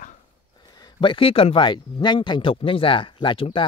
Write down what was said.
Vậy khi cần vải nhanh thành thục, nhanh già là chúng ta.